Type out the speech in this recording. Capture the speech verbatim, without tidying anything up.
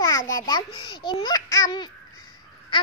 സ്വാഗതം. ഇന്ന്.